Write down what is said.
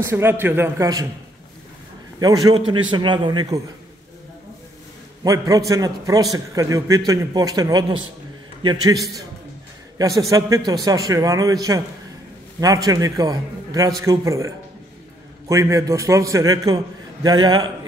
Se vratio da vam kažem, ja u životu nisam lagao nikoga. Moj procenat, prosek kad je u pitanju pošten odnos je čist. Ja sam sad pitao Sašu Jovanovića, načelnika gradske uprave, koji mi je doslovce rekao da ja